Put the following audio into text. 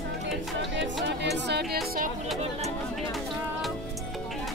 150, 150, 150, 150।